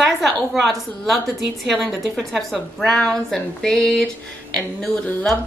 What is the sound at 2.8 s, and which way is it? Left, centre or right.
Speech, centre.